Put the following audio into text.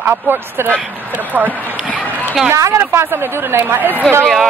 Our porch to the park. No, now I gotta find something to do tonight. It's no.